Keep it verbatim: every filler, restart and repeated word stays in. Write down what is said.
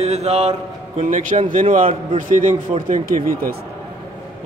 This is our connection. Then we are proceeding for ten K V test.